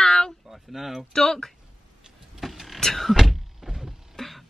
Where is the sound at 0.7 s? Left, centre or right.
Centre.